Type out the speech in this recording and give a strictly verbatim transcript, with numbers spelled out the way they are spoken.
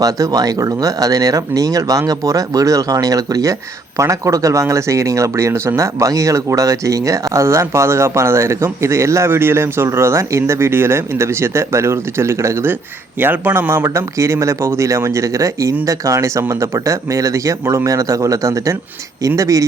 பார்த்து வாங்கிக்கொள்ளுங்க. அதே நேரம் நீங்கள் வாங்க போகிற வீடுகள் காணிகளுக்குரிய பணக்கொடுக்கல் வாங்கலை செய்கிறீங்க அப்படின்னு சொன்னால் வங்கிகளுக்கு கூடாக செய்யுங்க, அதுதான் பாதுகாப்பானதாக இருக்கும். இது எல்லா வீடியோலையும் சொல்கிறது தான். இந்த வீடியோலையும் இந்த விஷயத்தை வலியுறுத்தி சொல்லி கிடக்குது. யாழ்ப்பாணம் மாவட்டம் கீரிமலை பகுதியில் அமைஞ்சிருக்கிற இந்த காணி சம்பந்தப்பட்ட மேலதிக முழுமையான தகவலை தந்துட்டேன். இந்த வீடியோ.